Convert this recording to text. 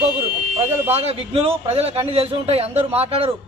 ప్రజలు బాగా విఘ్నులు, ప్రజలకు అన్ని తెలిసి ఉంటాయి, అందరూ మాట్లాడరు.